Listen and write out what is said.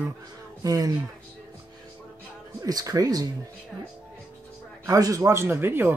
And it's crazy. I was just watching a video.